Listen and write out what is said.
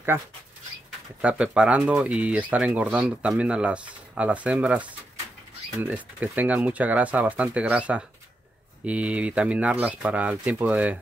Estar preparando y estar engordando también a las hembras que tengan mucha grasa, bastante grasa, y vitaminarlas para el tiempo de